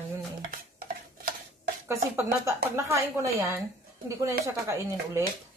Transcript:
Yun eh. Kasi pag nakain ko na yan, hindi ko na yan siya kakainin ulit.